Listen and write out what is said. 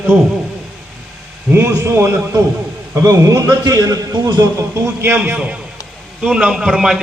તું, હું શું અને તું. હવે હું નથી અને તું છો, તો તું કેમ છો? તું નામ પરમાત્મા.